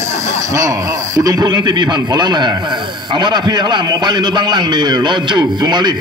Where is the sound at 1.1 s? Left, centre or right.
Right.